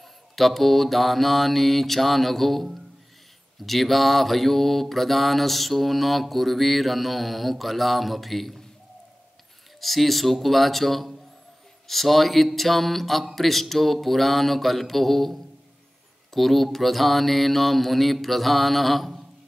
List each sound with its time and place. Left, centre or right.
0.4 s mantra: centre
9.8 s mantra: centre
16.3 s mantra: centre